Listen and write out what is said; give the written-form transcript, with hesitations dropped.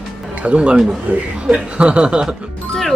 자존감이 높아요. 호텔에.